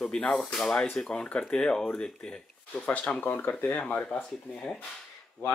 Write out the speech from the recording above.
तो बिना वक्त गवाए इसे काउंट करते हैं और देखते हैं। तो फर्स्ट हम काउंट करते हैं हमारे पास कितने हैं। 1।